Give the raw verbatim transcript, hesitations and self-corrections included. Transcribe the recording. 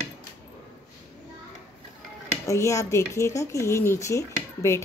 और ये आप देखिएगा कि ये नीचे बैठ।